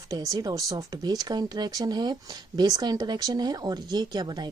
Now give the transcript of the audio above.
Acid और soft base का interaction है, और ये क्या बनाएगा?